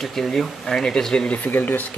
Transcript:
To kill you, and it is really difficult to escape.